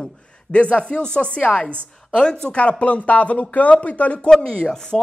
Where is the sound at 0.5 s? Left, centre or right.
Left.